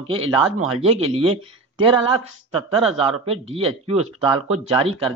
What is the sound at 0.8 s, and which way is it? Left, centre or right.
Speech, right.